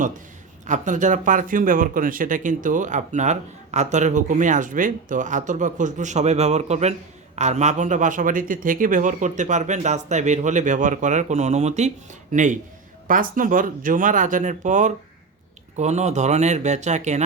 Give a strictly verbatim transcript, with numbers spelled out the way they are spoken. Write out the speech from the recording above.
আপনারা যারা পারফিউম ব্যবহার করেন সেটা কিন্তু আপনার আতরের হুকুমে আসবে। তো আতর বা খুশবু সবাই ব্যবহার করবেন। আর মা বোনরা বাসাবাড়িতে থেকে ব্যবহার করতে পারবেন, রাস্তায় বের হলে ব্যবহার করার কোনো অনুমতি নেই। পাঁচ নম্বর, জুমার আজানের পর কোনো ধরনের বেচা কেনা।